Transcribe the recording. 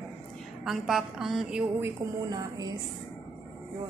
Ang iuuwi ko muna is yun.